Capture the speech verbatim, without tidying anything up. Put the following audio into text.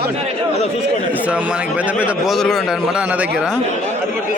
So మనకి పెద్ద పెద్ద పోతులు కూడా ఉంటాయి అనమాట అన్న దగ్గర.